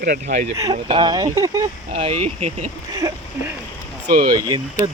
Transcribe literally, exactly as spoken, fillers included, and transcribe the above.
Hi చెప్పు. Hi. So ఎంత.